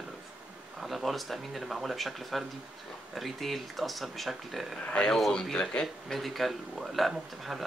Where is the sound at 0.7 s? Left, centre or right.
Centre.